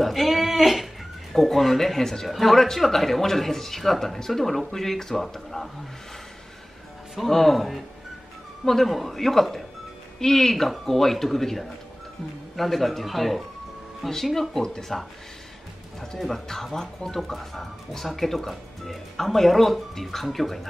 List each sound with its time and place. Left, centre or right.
0.0 s a sound: centre
1.3 s speech: centre
7.2 s speech: centre
16.2 s speech: centre